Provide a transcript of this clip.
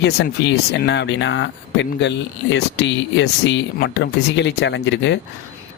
Application fees என்ன அப்படின்னா, பெண்கள், எஸ்டி, எஸ்சி மற்றும் ஃபிசிக்கலி சேலஞ்சுக்கு.